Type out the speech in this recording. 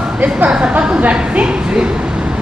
Es para zapatos, ¿verdad? Sí. Sí.